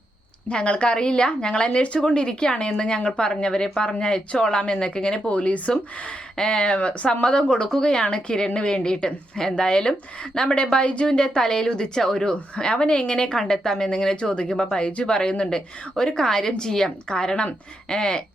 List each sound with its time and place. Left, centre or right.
0.4 s a woman's voice: left
5.3 s speech: left
6.3 s a woman's voice: centre